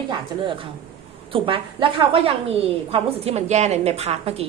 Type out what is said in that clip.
อยากจะเลิกเขา ถูกไหมและเขาก็ยังมีความรู้สึกที่มันแย่ใน part เมื่อกี้